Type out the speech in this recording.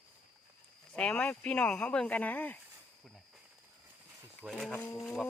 แสไหมพี่น้องเขาเบิ่งกันนะ พูดนะ สวยๆเลยครับอวบ